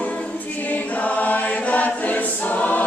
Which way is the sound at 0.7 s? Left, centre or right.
Left.